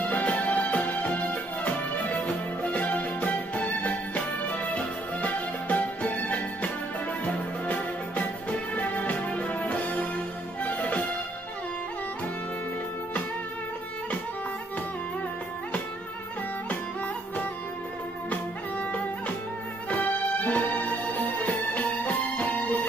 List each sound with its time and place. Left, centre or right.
0.0 s music: left
18.3 s music: left